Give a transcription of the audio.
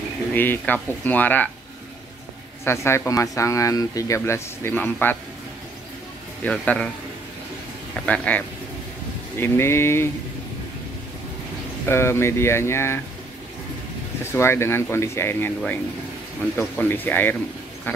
Di Kapuk Muara selesai pemasangan 1354 filter FRF. Ini medianya sesuai dengan kondisi airnya dua ini. Untuk kondisi air.